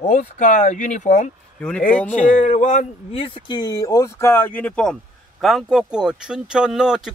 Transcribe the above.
Oscar Uniform. Uniform. HL1 Whiskey Oscar Uniform. 韓国 춘천로.